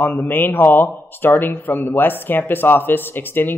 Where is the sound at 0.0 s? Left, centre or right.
Left.